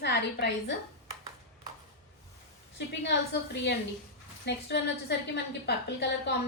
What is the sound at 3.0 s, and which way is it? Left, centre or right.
A woman's voice, left.